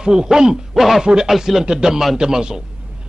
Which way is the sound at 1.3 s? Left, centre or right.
Centre.